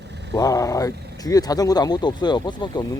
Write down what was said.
와, 주위에 자전거도 아무것도 없어요. 버스밖에 없는.